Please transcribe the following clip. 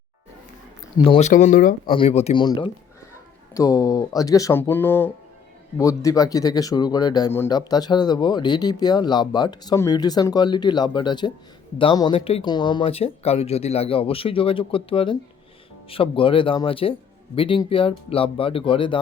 নমস্কার বন্ধুরা, আমি প্রতি মণ্ডল। তো আজকে সম্পূর্ণ বদ্যি পাখি থেকে শুরু করে ডায়মন্ড আপ, তাছাড়া দেবো ready pair love bird, সব mutation quality love bird আছে। দাম অনেকটাই কম আছে, কারোর যদি লাগে অবশ্যই যোগাযোগ করতে পারেন। সব গড়ে দাম আছে, breeding pair love bird গড়ে দাম।